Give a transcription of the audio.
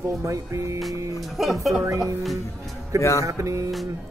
Might be inferring, could be happening.